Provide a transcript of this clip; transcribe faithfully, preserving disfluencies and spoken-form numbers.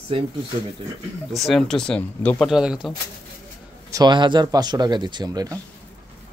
Same to same এটা। Same to same. Dupatta দেখো তো, ছয় হাজার পাঁচশো টাকা দিচ্ছি আমরা এটা।